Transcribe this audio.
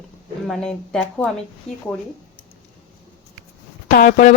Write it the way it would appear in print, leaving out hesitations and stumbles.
মানে দেখো আমি কি করি। তারপরে।